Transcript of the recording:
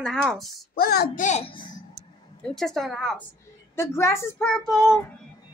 The house. What about this? Let me test it on the house. The grass is purple.